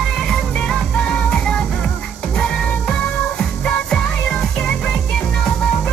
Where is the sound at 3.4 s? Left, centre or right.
Centre.